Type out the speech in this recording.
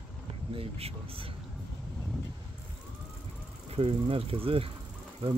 Neymiş orası? Köyün merkezi.